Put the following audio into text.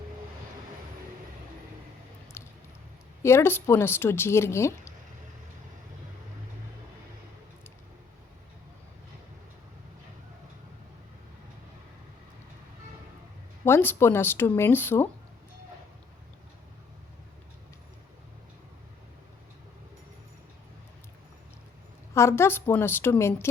2 ಸ್ಪೂನಷ್ಟು ಜೀರಿಗೆ, 1 ಸ್ಪೂನಷ್ಟು ಮೆಣಸು, ಅರ್ಧ ಸ್ಪೂನಷ್ಟು ಮೆಂತ್ಯ.